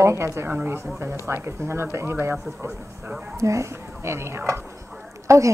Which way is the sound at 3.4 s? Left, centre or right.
Right.